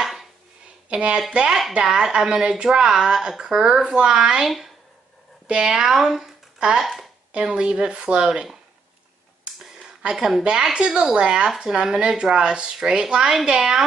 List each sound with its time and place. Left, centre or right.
0.0 s a sound: centre
0.8 s speech: right
5.5 s speech: centre
7.3 s speech: right
9.6 s a sound: centre
10.6 s speech: centre